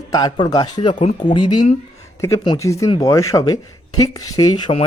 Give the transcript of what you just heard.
তারপর গাছটি যখন 20 দিন থেকে 25 দিন বয়স হবে, ঠিক সেই সময়।